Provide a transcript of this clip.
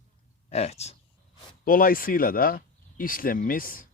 Evet. Dolayısıyla da işlemimiz